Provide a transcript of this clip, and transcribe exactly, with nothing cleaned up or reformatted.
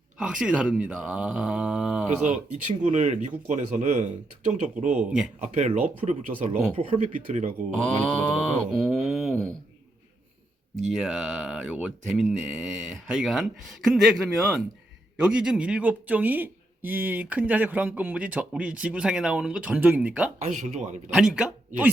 확실히 다릅니다. 아. 그래서 이 친구를 미국권에서는 특정적으로 예. 앞에 rough를 붙여서 rough hermit beetle이라고 많이 부르더라고요. 오. 이야, 요거 재밌네. 하여간. 근데 그러면 여기 지금 일곱 종이 이 큰 자색 호랑꽃무지 저- 우리 지구상에 나오는 거 전종입니까? 아니, 전종 아닙니다. 아니까? 또 예.